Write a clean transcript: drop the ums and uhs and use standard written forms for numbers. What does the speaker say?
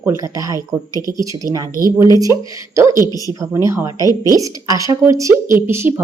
Kolkata high court থেকে কিছুদিন আগেই বলেছে। তো এপিসি ভবনে হওয়াটাই বেস্ট। আশা করছি এপিসি।